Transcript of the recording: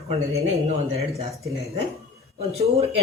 ಇಟ್ಕೊಂಡಿದ್ದೀನಿ, ಇನ್ನೂ ಒಂದೆರಡು ಜಾಸ್ತಿನೇ ಇದೆ. ಒಂಚೂರು.